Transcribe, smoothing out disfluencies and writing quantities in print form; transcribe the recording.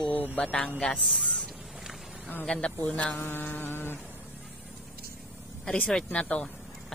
Batangas. Ang ganda po ng resort na to.